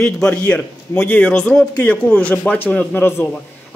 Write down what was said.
Бар'єр моєї розробки, яку ви вже бачили неодноразово.